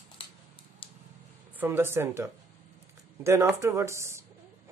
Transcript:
from the center. Then afterwards